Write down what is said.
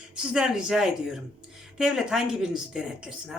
Sizden rica ediyorum. Devlet hangi birinizi denetlesin?